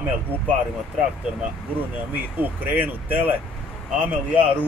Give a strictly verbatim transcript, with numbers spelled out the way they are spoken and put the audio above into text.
Amel uparimo traktorima, brunemo mi u krenu tele, Amel ja.